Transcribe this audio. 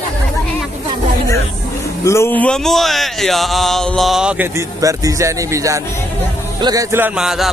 Luwemu ya Allah, kayak di bar diseni pisan. Lho kayak jalan.